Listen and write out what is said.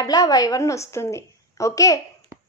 Y1 వస్తుంది. Okay.